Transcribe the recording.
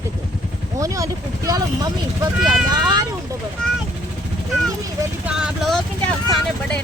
ഓനും അവന്റെ കുട്ടികളും ഉമ്മമ്മയും ഇപ്പപ്പി എല്ലാവരും ഉണ്ട് ഇവിടെ. വല്യമ്മ ബ്ലോക്കിന്റെ അവസാനം ഇവിടെ.